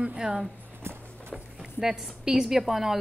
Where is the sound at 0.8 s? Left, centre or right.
Right.